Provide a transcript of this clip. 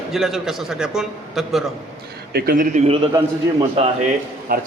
जिल्ह्याच्या विकासासाठी आपण तत्पर राहू. एकंदरीत विरोधकांचं जे मत आहे.